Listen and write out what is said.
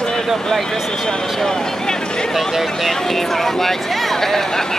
Them black dresses trying to show out. You think everything came on bike? Yeah.